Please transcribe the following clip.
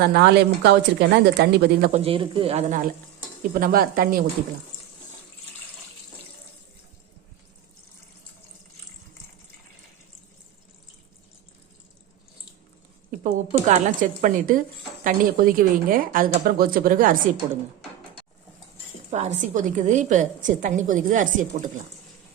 நான் 4.75 வச்சுருக்கேன்னா இந்த தண்ணி பார்த்திங்கன்னா கொஞ்சம் இருக்குது, அதனால் இப்போ நம்ம தண்ணியை ஊற்றிக்கலாம். இப்போ உப்பு காரெலாம் செக் பண்ணிவிட்டு தண்ணியை கொதிக்க வைங்க. அதுக்கப்புறம் கொதித்த பிறகு அரிசியை போடுங்க. இப்போ அரிசி கொதிக்குது. இப்போ தண்ணி கொதிக்குது, அரிசியை போட்டுக்கலாம்.